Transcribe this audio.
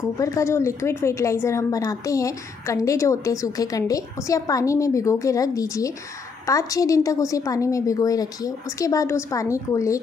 गोबर का जो लिक्विड फर्टिलाइज़र हम बनाते हैं, कंडे जो होते हैं सूखे कंडे, उसे आप पानी में भिगो के रख दीजिए। 5-6 दिन तक उसे पानी में भिगोए रखिए। उसके बाद उस पानी को ले।